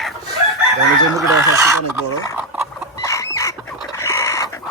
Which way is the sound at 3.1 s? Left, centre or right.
Centre.